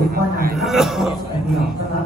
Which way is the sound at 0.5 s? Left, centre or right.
Centre.